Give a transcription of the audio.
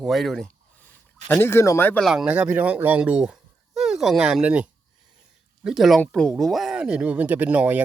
หวยดูนี่ อันนี้คือหน่อไม้ฝรั่งนะครับ พี่น้องลองดู ก็งามนะนี่ หรือจะลองปลูกดูว่านี่ดูมันจะเป็นหน่อยัง